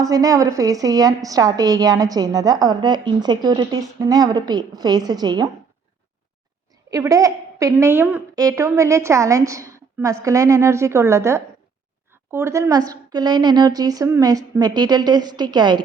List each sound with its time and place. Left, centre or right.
0.0 s a woman's voice: centre
6.9 s a woman's voice: centre